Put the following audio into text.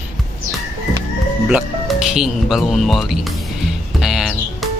Black King Balloon Molly. Ayan.